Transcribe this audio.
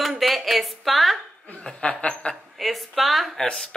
De spa. Spa.